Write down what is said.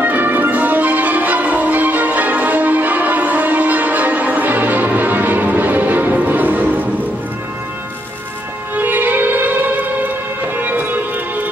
(no speech)